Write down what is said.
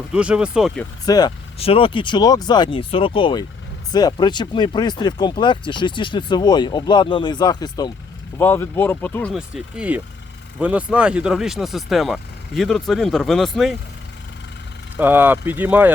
Дуже високих. Це широкий чулок задній, 40-й. Це причіпний пристрій в комплекті, шестишліцевий, обладнаний захистом, вал відбору потужності і виносна гідравлічна система. Гідроциліндр виносний, підіймає.